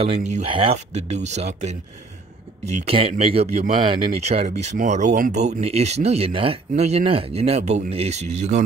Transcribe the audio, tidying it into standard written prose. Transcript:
You have to do something. You can't make up your mind. Then they try to be smart. Oh, I'm voting the issue. No, you're not. No, you're not. You're not voting the issues. You're going